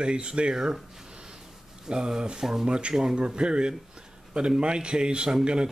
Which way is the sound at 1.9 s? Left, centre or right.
Right.